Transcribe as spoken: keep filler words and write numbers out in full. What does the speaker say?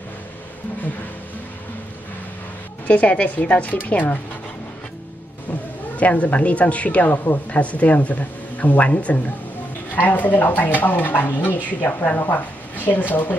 嗯，接下来再斜刀切片啊。嗯，这样子把内脏去掉了后，它是这样子的，很完整的。还有这个老板也帮我们把粘液去掉，不然的话切的时候会。